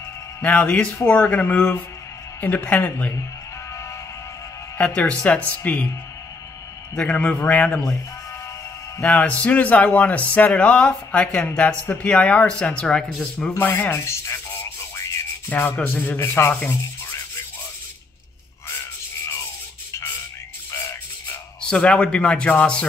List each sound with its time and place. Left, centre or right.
0.4 s speech: centre
4.7 s speech: centre
7.0 s speech: centre
9.0 s speech: centre
13.6 s speech: left
15.5 s speech: left
21.5 s speech: centre